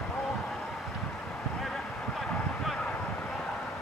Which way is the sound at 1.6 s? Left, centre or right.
Centre.